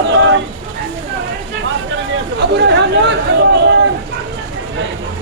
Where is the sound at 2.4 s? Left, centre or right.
Right.